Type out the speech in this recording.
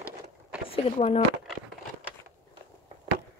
Figured why not.